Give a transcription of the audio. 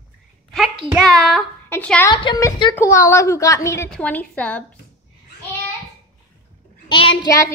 Heck yeah! And shout out to Mr. Koala who got me to 20 subs. And Jazzy.